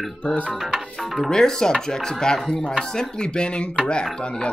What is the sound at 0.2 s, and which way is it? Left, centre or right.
Speech, left.